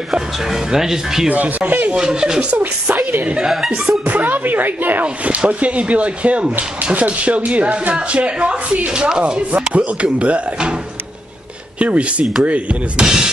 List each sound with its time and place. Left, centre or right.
0.1 s speech: centre
1.3 s speech: right
1.9 s speech: centre
2.6 s speech: right
5.0 s speech: right
8.9 s speech: centre
9.2 s speech: right
11.8 s speech: right
13.0 s speech: centre